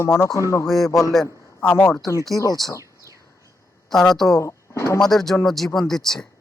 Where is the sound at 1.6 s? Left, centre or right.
Left.